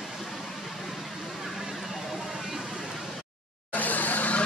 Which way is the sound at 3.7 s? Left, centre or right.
Left.